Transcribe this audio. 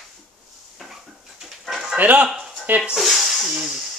Head up, hips, easy.